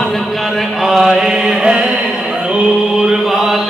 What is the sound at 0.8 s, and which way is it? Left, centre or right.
Mantra, centre.